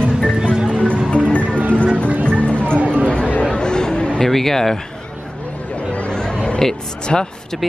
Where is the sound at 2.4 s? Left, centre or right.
Left.